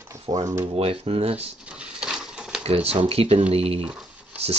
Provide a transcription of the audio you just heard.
before I move away from this. Good, so I'm keeping the